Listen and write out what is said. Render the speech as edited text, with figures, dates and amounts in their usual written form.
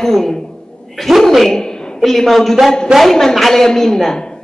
يكون. هن اللي موجودات دايما على يميننا.